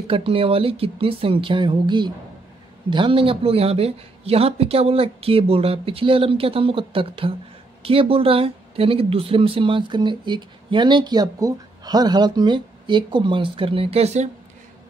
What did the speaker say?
कटने वाली कितनी संख्याएं होगी। ध्यान देंगे आप लोग, यहाँ पे क्या बोल रहा है, के बोल रहा है। पिछले वाले में क्या था हम लोग का तक था, के बोल रहा है तो यानी कि दूसरे में से माइनस करेंगे एक, यानी कि आपको हर हालत में एक को माइनस करना है। कैसे?